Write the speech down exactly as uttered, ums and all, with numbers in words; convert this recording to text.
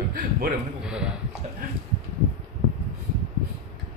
머리 없는 것보다.